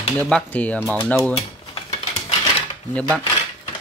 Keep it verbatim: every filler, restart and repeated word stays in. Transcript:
Nước Bắc thì màu nâu, nước Bắc.